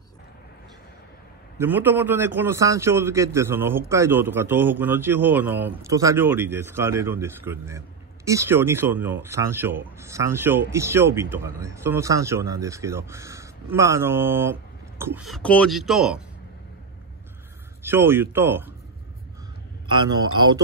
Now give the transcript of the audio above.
で、もともとね、この山椒漬けってその北海道とか東北の地方の土佐料理で使われるんですけどね、一升二升の山椒、山椒、一升瓶とかのね、その山椒なんですけど、まあ、麹と、醤油と、青